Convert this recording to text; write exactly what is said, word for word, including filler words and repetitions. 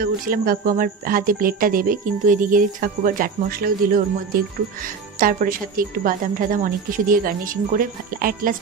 করছিলাম কাকু আমার হাতে প্লেটটা দেবে, কিন্তু এদিকে কাকু আবার চাট মশলাও দিল ওর মধ্যে একটু, তারপরে সাথে একটু বাদাম টাদাম অনেক কিছু দিয়ে গার্নিশিং করে অ্যাট লাস্ট।